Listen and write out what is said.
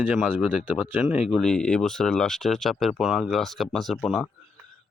যে মাছগুলো দেখতে পাচ্ছেন, এগুলি এই বছরের লাস্টের চাপের পোনা, গ্রাস কাপ মাছের পোনা।